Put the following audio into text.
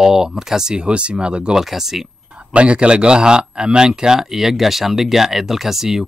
Oo markaasi hoos yimaada gobolkaasi. Dhanka kale, golaha ammaanka iyo gaashaandhigga ee dalkaasi.